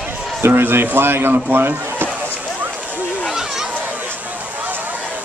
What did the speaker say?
There is a flag on the play.